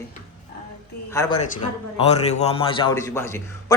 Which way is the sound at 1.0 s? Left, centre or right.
Centre.